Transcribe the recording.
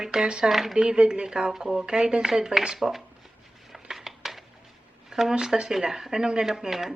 Tessa, David Licauco, guidance advice po. Kamusta sila? Anong ganap ngayon?